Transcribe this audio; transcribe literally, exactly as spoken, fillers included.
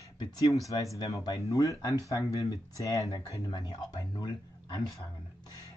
Beziehungsweise wenn man bei null anfangen will mit Zählen, dann könnte man hier auch bei null anfangen.